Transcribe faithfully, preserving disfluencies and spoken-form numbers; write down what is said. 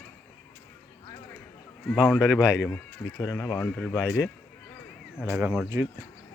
বাউন্ডারির বাইরে, ভিতরে না, বাউন্ডারির বাইরে এলাকা মসজিদ।